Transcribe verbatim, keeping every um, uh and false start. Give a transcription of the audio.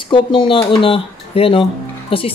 Scope nung nauna, ayan o, kasi.